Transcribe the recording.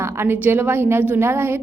आणि जलवाहिन्या जुन्या आहेत.